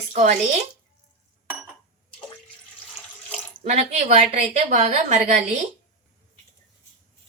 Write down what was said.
వేసుకోవాలి. మనకు ఈ వాటర్ అయితే బాగా మరగాలి.